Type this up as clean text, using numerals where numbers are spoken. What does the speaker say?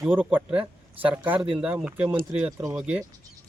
ಇವರು ಕೊಟ್ಟರೆ ಸರ್ಕಾರದಿಂದ ಮುಖ್ಯಮಂತ್ರಿ ಹತ್ರ ಹೋಗಿ.